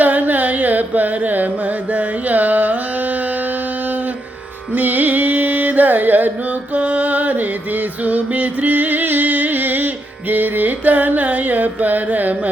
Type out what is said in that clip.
తనయ పరమదయా నీదయను కోరితి సుమిత్రి గిరితనయ పరమ.